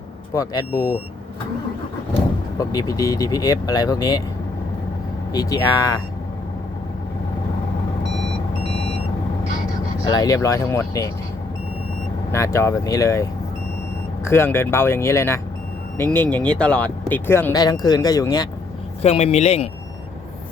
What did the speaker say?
พวก AdBlue พวก DPD DPF อะไรพวกนี้ EGR อะไรเรียบร้อยทั้งหมดนี่ หน้าจอแบบนี้เลย เครื่องเดินเบาอย่างนี้เลยนะ นิ่ง ๆ อย่างนี้ตลอดติดเครื่องได้ทั้งคืนก็อยู่เงี้ย เครื่องไม่มีเร่ง